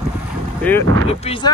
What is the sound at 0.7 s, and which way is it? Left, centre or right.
Speech, centre.